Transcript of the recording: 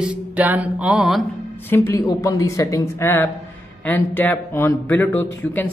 Turn on, simply open the settings app and tap on Bluetooth. You can